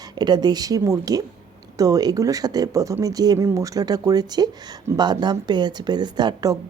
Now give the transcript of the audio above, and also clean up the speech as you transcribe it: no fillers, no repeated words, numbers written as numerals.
এটা দেশি মুরগি। তো এগুলোর সাথে প্রথমে যে আমি মশলাটা করেছি, বাদাম, পেঁয়াজ বেরেস্তা আর টক।